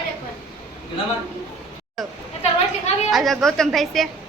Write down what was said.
આ જો ગૌતમભાઈ છે.